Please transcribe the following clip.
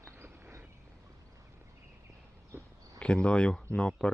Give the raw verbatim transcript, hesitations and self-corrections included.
Кидаю на.